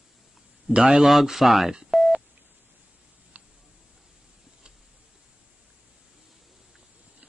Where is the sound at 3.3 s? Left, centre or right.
Right.